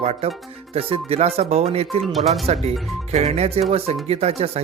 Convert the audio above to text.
वाटप तसेच दिलासा भवन येथील मुलांसाठी खेळण्याचे व संगीताच्या.